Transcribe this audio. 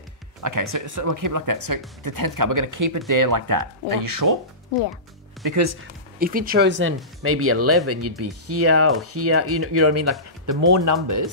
Okay, so we'll keep it like that. So the 10th card, we're going to keep it there like that. Yeah. Are you sure? Yeah. Because if you'd chosen maybe 11, you'd be here or here. You know what I mean? Like the more numbers.